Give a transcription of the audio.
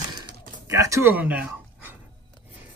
Got two of them now.